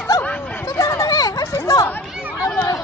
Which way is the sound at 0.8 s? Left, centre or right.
Left.